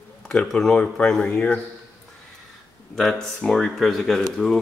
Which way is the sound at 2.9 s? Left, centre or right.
Centre.